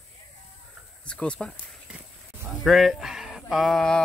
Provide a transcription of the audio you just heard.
It's a cool spot. Great.